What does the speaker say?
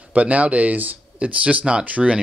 But nowadays, it's just not true anymore.